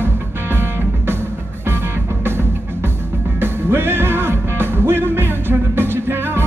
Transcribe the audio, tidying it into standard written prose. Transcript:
Well, with a man trying to beat you down.